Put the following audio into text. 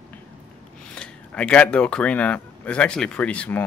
I got the ocarina. It's actually pretty small.